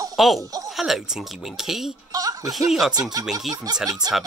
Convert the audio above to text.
Oh, hello, Tinky Winky. Well, here you are, Tinky Winky from Teletubbies.